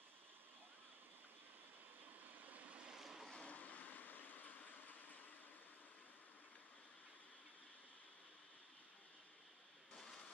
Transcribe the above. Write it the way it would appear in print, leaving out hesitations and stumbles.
(no speech)